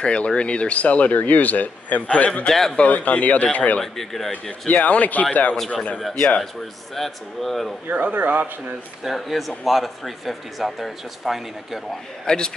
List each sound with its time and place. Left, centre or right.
0.0 s speech: centre
2.4 s a man's voice: centre
2.8 s a man's voice: left
3.8 s speech: centre
4.3 s a man's voice: left
7.0 s speech: centre
7.9 s speech: right
9.0 s speech: centre
12.3 s a man's voice: centre